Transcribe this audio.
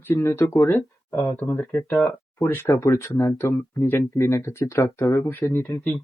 চিহ্নিত করে তোমাদেরকে একটা পরিষ্কার পরিচ্ছন্ন একদম neat and clean একটা চিত্র আঁকতে হবে এবং সেই neat and clean.